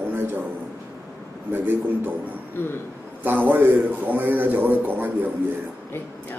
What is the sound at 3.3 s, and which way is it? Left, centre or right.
Speech, right.